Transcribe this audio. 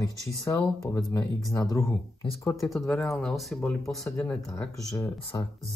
Čísel, povedzme x na druhu. Neskôr tieto dve reálne osy boli posadené tak, že sa